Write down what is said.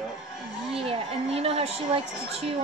Yeah, and you know how she likes to chew